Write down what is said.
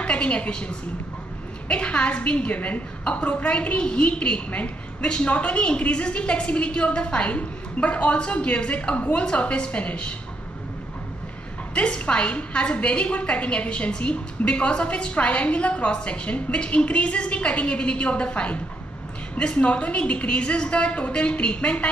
Cutting efficiency. It has been given a proprietary heat treatment which not only increases the flexibility of the file but also gives it a gold surface finish. This file has a very good cutting efficiency because of its triangular cross section, which increases the cutting ability of the file. This not only decreases the total treatment time